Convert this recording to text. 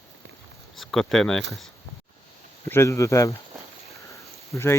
Скотина якась. Вже йду до тебе. Вже.